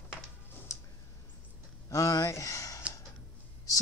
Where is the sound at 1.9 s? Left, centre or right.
Left.